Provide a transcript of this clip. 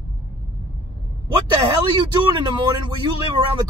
What the hell are you doing in the morning where you live around the